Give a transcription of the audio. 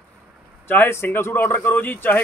چاہے single suit order کرو جی، چاہے۔